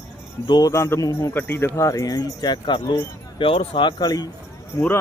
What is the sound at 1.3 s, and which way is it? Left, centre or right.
Speech, left.